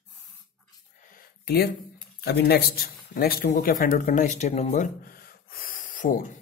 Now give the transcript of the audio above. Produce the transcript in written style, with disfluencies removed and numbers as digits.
Clear. अभी next तुमको क्या फाइंड आउट करना है, स्टेप नंबर 4।